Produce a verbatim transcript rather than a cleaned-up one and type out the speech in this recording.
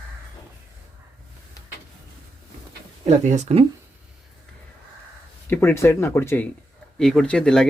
ఇలా తీసేసుకుని ఇప్పుడు ఇటు సైడ్ నా కుడి చేయి, ఈ కుడి చేతి ఇలాగే.